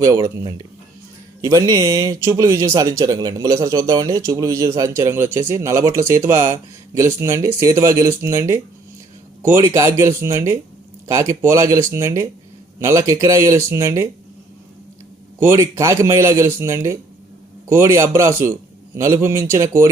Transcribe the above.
ఉపయోగపడుతుందండి. ఇవన్నీ చూపులు విజయం సాధించే రంగులండి. మళ్ళీ చూద్దామండి. చూపులు విజయం సాధించే రంగులు వచ్చేసి నల్లబొట్ల సేతువ గెలుస్తుందండి, సేతువ గెలుస్తుందండి, కోడి కాకి గెలుస్తుందండి, కాకి పోలా గెలుస్తుందండి, నల్ల కెక్కిరా గెలుస్తుందండి, కోడి కాకి మైలా గెలుస్తుందండి, కోడి అబ్రాసు నలుపు మించిన కోడి.